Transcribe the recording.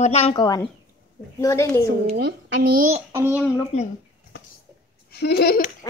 นั่งก่อน โน้ตได้หนึ่ง สูง อันนี้ยัง-1